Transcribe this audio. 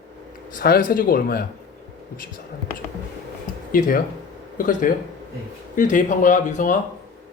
4의 세제곱 얼마야? 64라는 거죠. 이해돼요? 여기까지 돼요? 네. 1 대입한 거야, 민성아?